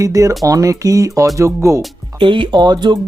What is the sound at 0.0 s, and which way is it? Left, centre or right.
Speech, right.